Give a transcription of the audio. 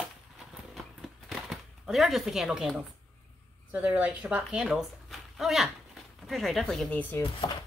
Oh, they are just the candles. So they're like Shabbat candles. Oh yeah. I'm pretty sure I definitely give these to.